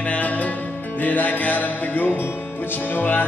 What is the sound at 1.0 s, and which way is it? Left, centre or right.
Music, left.